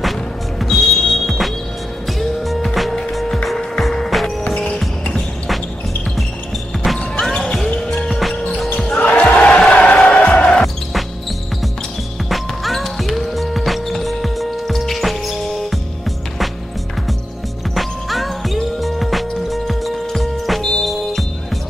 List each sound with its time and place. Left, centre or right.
0.6 s music: centre
4.5 s music: left
7.2 s basketball bounce: centre
7.9 s music: centre
8.7 s basketball bounce: left
9.6 s a sound: centre
9.8 s music: left
10.6 s music: centre
12.3 s music: centre
17.7 s music: centre